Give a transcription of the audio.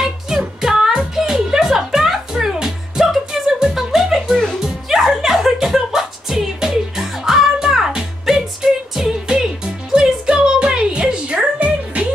You gotta pee. There's a bathroom. Don't confuse it with the living room. You're never gonna watch TV on my big screen TV. Please go away. Is your name V?